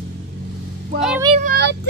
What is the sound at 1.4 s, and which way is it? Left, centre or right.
Child singing, right.